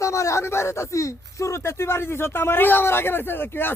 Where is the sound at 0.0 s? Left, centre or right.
Left.